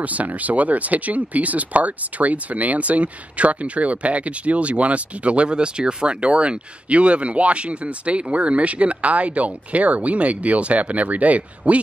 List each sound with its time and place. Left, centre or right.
0.0 s speech: right
6.2 s speech: right